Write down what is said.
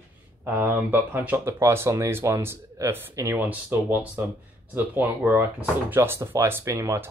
But punch up the price on these ones if anyone still wants them, to the point where I can still justify spending my